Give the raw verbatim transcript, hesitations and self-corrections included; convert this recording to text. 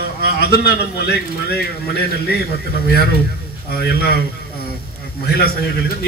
ಅದನ್ನ ನಮ್ಮ ಮನೆ ಮನೆ ಮನೆಯಲ್ಲಿ ಮತ್ತೆ ನಮ್ಮ ಯಾರು ಆ, ಎಲ್ಲ ಆ, ಮಹಿಳಾ ಸಂಘಗಳಿದೆ.